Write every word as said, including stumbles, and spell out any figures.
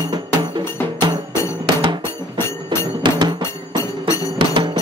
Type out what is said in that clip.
(no speech)